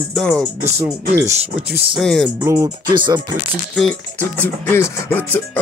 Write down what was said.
Dog, this a wish. What you saying? Blow a kiss. I put 2 feet to 2 inch.